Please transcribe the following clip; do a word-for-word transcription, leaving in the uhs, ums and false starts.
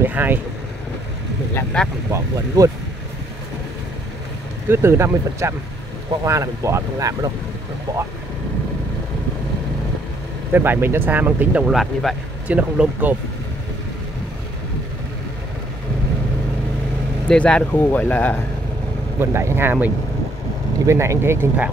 mười hai mình lạc đác mình bỏ vườn luôn. Cứ từ năm mươi phần trăm qua hoa là mình bỏ, không làm nữa đâu, mình bỏ. Tên vải mình nó xa mang tính đồng loạt như vậy chứ nó không lôm côm. Đây ra được khu gọi là vườn đẩy anh Hà mình. Thì bên này anh thấy thỉnh thoảng.